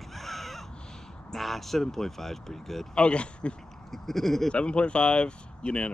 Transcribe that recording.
Nah, 7.5 is pretty good. Okay. 7.5 unanimous.